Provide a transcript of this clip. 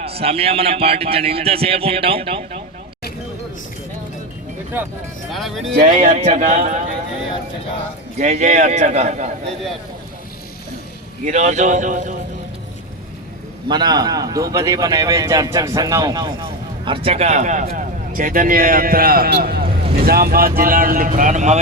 సంయమనం పాటించండి. ఇంతసేపు ఉంటాం. జై అర్చక, జై జై అర్చక. ఈరోజు మన ధూపదీప నైవేద్య అర్చక సంఘం అర్చక చైతన్య యాత్ర నిజామాబాద్ జిల్లా నుండి ప్రారంభమై.